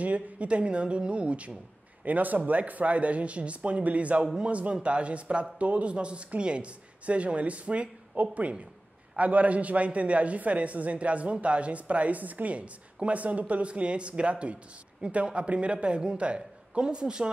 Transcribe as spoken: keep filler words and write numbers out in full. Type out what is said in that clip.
Dia e terminando no último. Em nossa Black Friday, a gente disponibiliza algumas vantagens para todos os nossos clientes, sejam eles free ou premium. Agora a gente vai entender as diferenças entre as vantagens para esses clientes, começando pelos clientes gratuitos. Então, a primeira pergunta é: como funciona